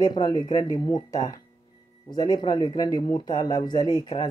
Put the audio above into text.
Allez prendre le grain de moutarde. Vous allez prendre le grain de moutarde là, vous allez écraser.